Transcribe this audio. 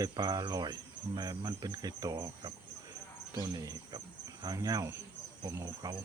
ก่ป่าลอยแม่มันเป็นไก่ต่อครับ ตัวนี้กับหางยาวบ่หมูเขา